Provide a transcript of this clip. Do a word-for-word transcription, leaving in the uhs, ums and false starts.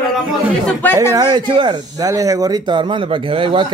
Sí, Eh, mira, ve, Sugar, dale ese gorrito a Armando para que se vea igual que